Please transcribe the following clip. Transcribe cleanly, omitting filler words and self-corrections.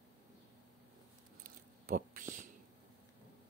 Puppy.